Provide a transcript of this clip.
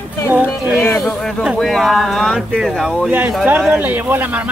Eso fue antes, ahorita. Y a Estuardo le llevó la mamá.